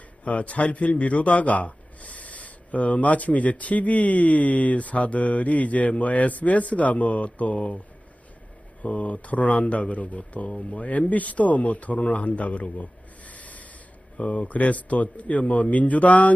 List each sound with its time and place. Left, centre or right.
0.3 s a man's voice: left
8.8 s a man's voice: left
12.1 s a sound: left
14.2 s a man's voice: left